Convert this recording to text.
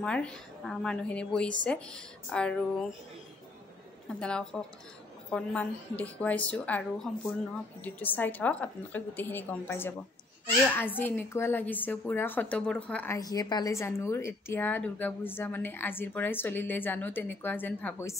আমাৰ মানুহখিনি বহিছে আৰু আপোনালোকক অকণমান দেখুৱাইছোঁ আৰু সম্পূৰ্ণ ভিডিঅ'টো চাই থাকক, আপোনালোকে গোটেইখিনি গম পাই যাব। আৰু আজি এনেকুৱা লাগিছে পূৰা শতবৰ্ষ আহিয়ে পালে জানো, এতিয়া দুৰ্গা পূজা মানে আজিৰ পৰাই চলিলে জানো, তেনেকুৱা যেন ভাৱ হৈছে।